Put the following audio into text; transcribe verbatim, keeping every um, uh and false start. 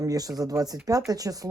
Є ще за двадцять п'яте число.